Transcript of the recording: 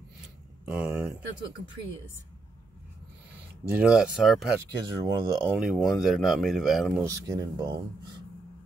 All right. That's what Capri is. Do you know that Sour Patch Kids are one of the only ones that are not made of animal skin and bones?